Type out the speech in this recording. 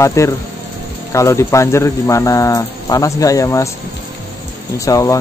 Khawatir kalau dipanjer gimana, panas nggak ya mas? Insya Allah.